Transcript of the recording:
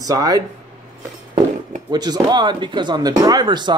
Side, which is odd because on the driver's side,